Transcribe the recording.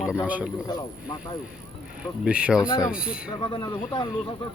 মাশাআল্লাহ, বিশাল সাইজ।